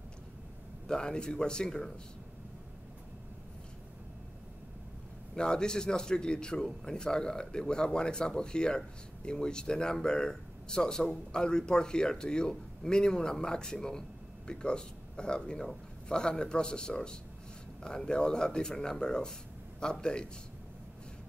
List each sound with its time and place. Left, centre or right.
0.8 s speech: centre
5.3 s speech: centre